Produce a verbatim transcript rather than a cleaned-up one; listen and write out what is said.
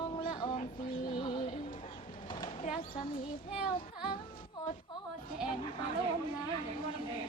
องละอองสี รัศมีแผ้วพราวทอแสงประโลมลา